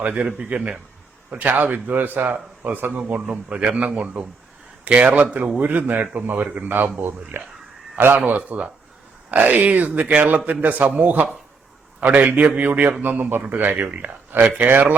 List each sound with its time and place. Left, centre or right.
0.0 s a man's voice: right
8.4 s a man's voice: right
9.3 s a man's voice: right